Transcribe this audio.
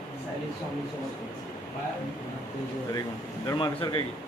सायली स्वामी समर्थ. तर एक मिनिट, जर मागे सारखं की.